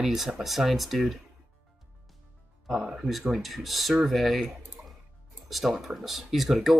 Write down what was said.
I need to set my science dude, who's going to survey Stellar Primus. He's going to go